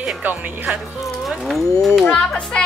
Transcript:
เห็นกล่องนี้ค่ะทุกคน โอ้ ราพันเซ